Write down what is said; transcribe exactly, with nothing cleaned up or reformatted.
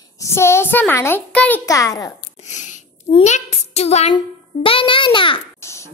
ശേഷമാണ് കഴിക്കാറ്. Next one, banana.